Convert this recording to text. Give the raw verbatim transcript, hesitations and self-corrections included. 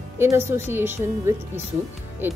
In association with I S U.